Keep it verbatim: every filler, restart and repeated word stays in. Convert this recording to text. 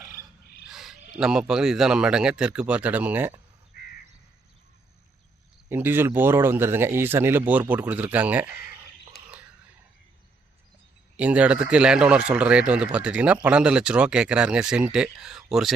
நம்ம பகுதி இதுதான் நம்ம இடங்க. தெற்கு பார்த்த இடமுங்க. இண்டிவிஜுவல் போரோடு வந்துடுதுங்க. ஈசானியில் போர் போட்டு கொடுத்துருக்காங்க. இந்த இடத்துக்கு லேண்ட் ஓனர் சொல்கிற ரேட்டு வந்து பார்த்துட்டிங்கன்னா பன்னெண்டு லட்ச ரூபா கேட்குறாருங்க சென்ட்டு. ஒரு.